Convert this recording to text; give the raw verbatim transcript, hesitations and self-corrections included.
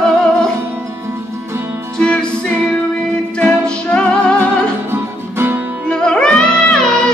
To see redemption. No.